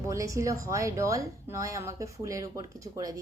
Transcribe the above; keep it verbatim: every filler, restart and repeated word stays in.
বলেছিল হয় ডল নয় আমাকে ফুলের উপর কিছু করে দিতে।